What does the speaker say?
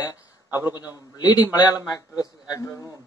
அப்புறம் கொஞ்சம் லீடிங் மலையாளம் ஆக்டரும்.